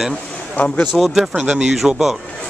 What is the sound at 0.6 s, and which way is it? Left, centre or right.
Speech, left.